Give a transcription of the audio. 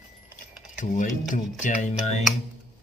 สวยถูกใจไหม